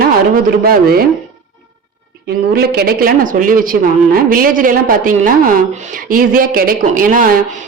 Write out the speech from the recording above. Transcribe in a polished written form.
60 ரூபாய் அது. எங்கள் ஊரில் கிடைக்கல, நான் சொல்லி வச்சு வாங்கினேன். வில்லேஜ்லாம் பார்த்தீங்கன்னா ஈஸியாக கிடைக்கும். ஏன்னா